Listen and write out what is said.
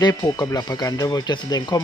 ได้ผูกกับหลักประกันระบบจะแสดงข้อ